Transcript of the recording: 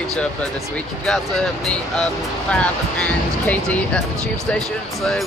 Chirper this week. We got to meet Fab and Katie at the tube station, so